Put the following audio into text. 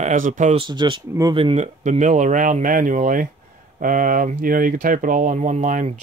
As opposed to just moving the mill around manually. You know, you could type it all on one line.